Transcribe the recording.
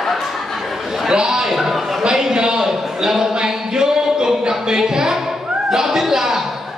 Rồi, bây giờ là một màn vô cùng đặc biệt khác, đó chính là.